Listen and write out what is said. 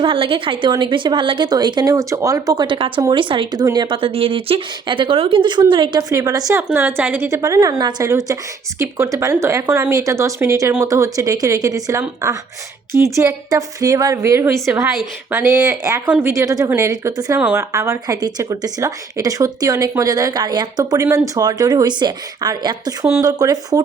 ভালো লাগে, খাইতে অনেক বেশি ভালো লাগে। তো এখানে হচ্ছে অল্প কয়টা কাঁচামরিচ আর একটু ধনিয়া পাতা দিয়ে দিচ্ছি, এতে করেও কিন্তু সুন্দর একটা ফ্লেভার আছে। আপনারা চাইলে দিতে পারেন আর না চাইলে হচ্ছে স্কিপ করতে পারেন। তো এখন আমি এটা 10 মিনিটের মতো হচ্ছে রেখে রেখে দিয়েছিলাম। আহ, কি যে একটা ফ্লেভার বের হয়েছে ভাই, মানে এখন ভিডিওটা যখন এডিট করতেছিলাম আমার আবার খাইতে ইচ্ছে করতেছিল। এটা সত্যি অনেক মজাদায়ক, আর এত পরিমাণ ঝরঝরে হয়েছে আর এত সুন্দর করে ফুট।